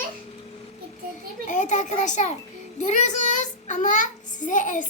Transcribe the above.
Evet arkadaşlar, görüyorsunuz ama size.